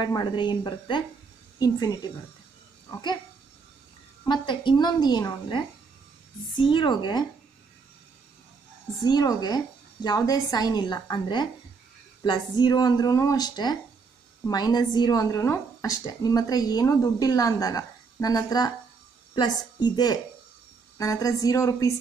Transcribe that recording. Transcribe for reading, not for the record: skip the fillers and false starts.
ಮಾಡಿದ್ರೆ ಏನು ಬರುತ್ತೆ? ಇನ್ಫಿನಿಟಿ ಬರುತ್ತೆ. ಓಕೆ, ಮತ್ತು ಇನ್ನೊಂದು ಏನು ಅಂದರೆ ಝೀರೋಗೆ ಯಾವುದೇ ಸೈನ್ ಇಲ್ಲ. ಅಂದರೆ ಪ್ಲಸ್ ಝೀರೋ ಅಂದ್ರೂ ಅಷ್ಟೇ, ಮೈನಸ್ ಝೀರೋ ಅಂದ್ರೂ ಅಷ್ಟೇ. ನಿಮ್ಮ ಹತ್ರ ಏನೂ ದುಡ್ಡಿಲ್ಲ ಅಂದಾಗ, ನನ್ನ ಹತ್ರ ಪ್ಲಸ್ ಇದೆ, ನನ್ನ ಹತ್ರ 0 ರುಪೀಸ್.